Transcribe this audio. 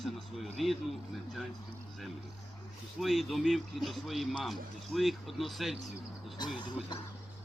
На свою рідну мирчанську землю, до своєї домівки, до своєї мами, до своїх односельців, до своїх друзів.